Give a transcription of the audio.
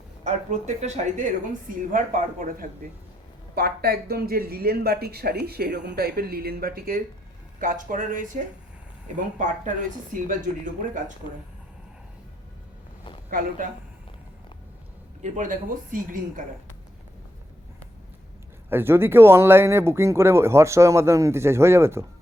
আর প্রত্যেকটা শাড়িতে এরকম সিলভার পাড় করা থাকবে। পাড়টা একদম যে লিলেন বাটিক শাড়ি সেই রকম টাইপের লিলেন বাটিকের কাজ করা রয়েছে এবং পাড়টা রয়েছে সিলভার জরির ওপরে কাজ করা, কালোটা। এরপরে দেখাবো sea green colour. আর যদি কেউ অনলাইনে বুকিং করে হোয়াটসঅ্যাপের মাধ্যমে নিতে চায়, হয়ে যাবে তো?